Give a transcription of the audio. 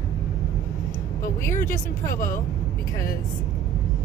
But we are just in Provo because